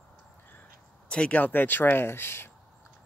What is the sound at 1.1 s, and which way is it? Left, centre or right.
Speech, centre.